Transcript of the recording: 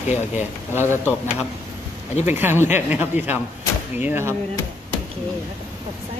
โอเค เราจะตบนะครับ อันนี้เป็นครั้งแรกนะครับที่ทำอย่างนี้นะครับ เออนั่นแหละโอเคแล้วก็ตบไส้